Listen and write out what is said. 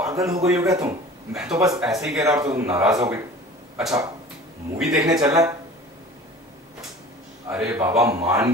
पागल हो गई हो क्या तुम? मैं तो बस ऐसे ही कह रहा और तुम नाराज हो गई। अच्छा मूवी देखने चलना है? अरे बाबा मान।